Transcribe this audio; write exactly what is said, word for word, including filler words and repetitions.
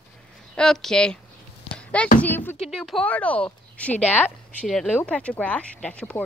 Okay. Let's see if we can do portal. See that? See that little patch of grass? That's a portal.